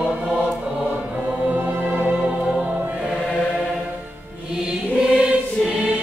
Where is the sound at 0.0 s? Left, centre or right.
Centre.